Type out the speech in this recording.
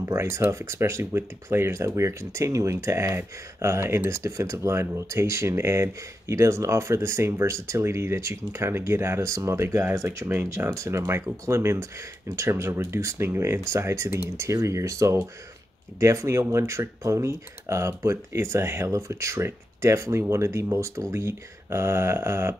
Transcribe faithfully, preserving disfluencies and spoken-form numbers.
Bryce Huff, especially with the players that we are continuing to add uh, in this defensive line rotation. And he doesn't offer the same versatility that you can kind of get out of some other guys like Jermaine Johnson or Michael Clemons in terms of reducing inside to the interior. So definitely a one-trick pony, uh, but it's a hell of a trick. Definitely one of the most elite uh, uh,